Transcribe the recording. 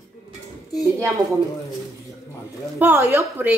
Vediamo come. Poi ho preso.